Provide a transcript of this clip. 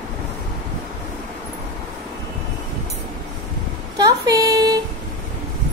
Toffee.